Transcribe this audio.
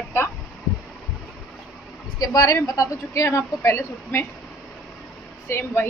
इसके बारे में बता तो चुके हैं हम आपको पहले सूट में, सेम वही।